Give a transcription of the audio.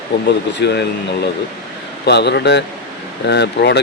9 കൃഷിഭവനിൽ നിന്നുള്ളത്. അപ്പോൾ അവരുടെ പ്രോഡക്റ്റ്.